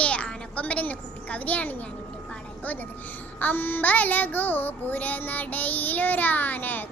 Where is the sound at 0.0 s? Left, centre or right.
Left.